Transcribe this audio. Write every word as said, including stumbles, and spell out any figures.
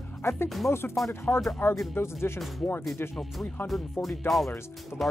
I think most would find it hard to argue that those additions warrant the additional three hundred forty dollars the large